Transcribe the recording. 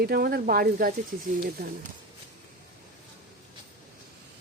এটা আমাদের বাড়ির গাছে চিচিঙ্গের দানা।